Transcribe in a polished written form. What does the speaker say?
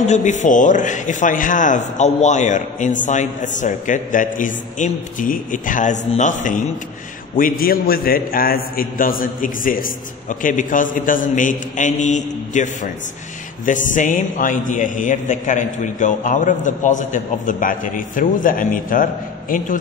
You before, if I have a wire inside a circuit that is empty, it has nothing, we deal with it as it doesn't exist, okay, because it doesn't make any difference. The same idea here, the current will go out of the positive of the battery through the ammeter into